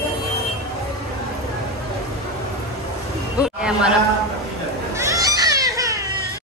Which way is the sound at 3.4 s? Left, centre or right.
Centre.